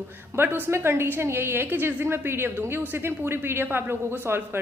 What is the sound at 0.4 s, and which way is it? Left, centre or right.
A woman's voice, right.